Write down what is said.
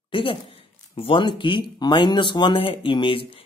ठीक है, 1 की -1 है इमेज।